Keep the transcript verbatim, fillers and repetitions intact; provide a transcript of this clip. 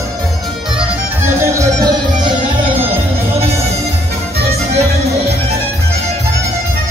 Mi amigo de Naravno,